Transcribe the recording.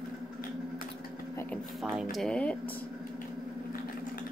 If I can find it.